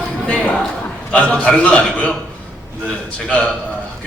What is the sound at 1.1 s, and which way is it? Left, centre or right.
A man's voice, centre.